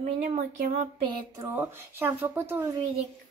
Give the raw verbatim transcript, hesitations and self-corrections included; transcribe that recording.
Mine mă cheamă Petru și am făcut un video.